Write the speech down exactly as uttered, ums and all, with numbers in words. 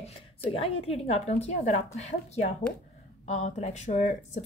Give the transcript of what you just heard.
सो या ये थी रीडिंग आप लोगों की। अगर आपको हेल्प किया हो तो लाइक, शेयर।